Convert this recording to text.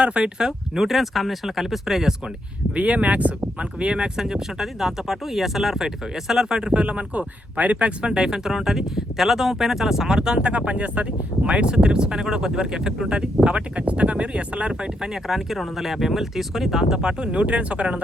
55 nutrients కాంబినేషన్లో కలిపి spray చేసుకోండి. విఏ మ్యాక్స్ మనకు విఏ మ్యాక్స్ అని చెప్పి ఉంటుంది. దాంతోపాటు ఈ SLR 55, SLR 55లో మనకు పైరిపాక్స్ పైన డైఫెన్థ్రోన్ ఉంటుంది. తెల్లదోమ పైన చాలా సమర్థవంతంగా పనిచేస్తుంది. మైట్స్, త్రిప్స్ పైన కూడా కొద్ది వరకు ఎఫెక్ట్ ఉంటుంది. కాబట్టి ఖచ్చితంగా మీరు SLR 55 ఎకరానికి 250 ml తీసుకొని దాంతోపాటు న్యూట్రియన్స్ ఒక 200.